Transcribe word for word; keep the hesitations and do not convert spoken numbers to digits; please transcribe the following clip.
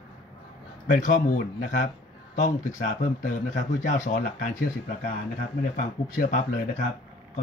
เป็นข้อมูลนะครับ ต้องศึกษาเพิ่มเติมนะครับพระเจ้าสอนหลักการเชื่อสิบประการนะครับ ไม่ได้ฟังปุ๊บเชื่อปั๊บเลยนะครับ